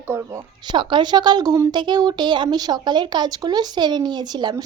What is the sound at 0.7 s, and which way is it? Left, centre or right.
A woman's voice, right.